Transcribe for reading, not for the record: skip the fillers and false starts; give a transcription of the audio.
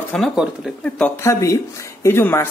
ସମର୍ଥନ କରୁଥିଲେ। ତଥାପି ଏଇ ଯୋଉ।